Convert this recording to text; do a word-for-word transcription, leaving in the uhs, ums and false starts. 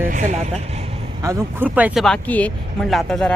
चला, आता अजून खुरपायचं बाकी आहे. म्हणलं आता जरा.